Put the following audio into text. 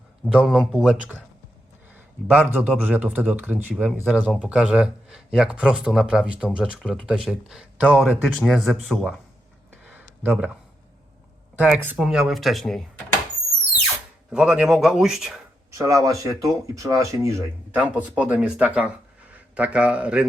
Dolną półeczkę. I bardzo dobrze, że ja to wtedy odkręciłem i zaraz Wam pokażę, jak prosto naprawić tą rzecz, która tutaj się teoretycznie zepsuła. Dobra. Tak jak wspomniałem wcześniej, woda nie mogła ujść, przelała się tu i przelała się niżej. I tam pod spodem jest taka rynna.